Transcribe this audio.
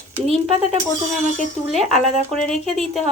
নিম পাতাটা প্রথমে আমাকে তুলে আলাদা করে রেখে দিতে হবে।